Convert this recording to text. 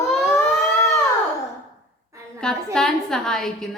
കത്താൻ സഹായിക്കുന്ന.